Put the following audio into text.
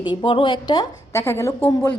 বড় একটা দেখা গেল কম্বল।